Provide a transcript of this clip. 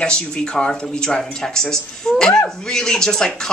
SUV car that we drive in Texas, and it really just like